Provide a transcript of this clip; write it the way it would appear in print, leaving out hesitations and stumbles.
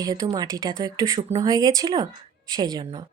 যেহেতু মাটিটা তো একটু শুকনো হয়ে গেছিলো সেজন্য।